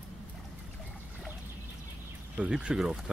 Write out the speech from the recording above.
Das ist hübscher Kraft.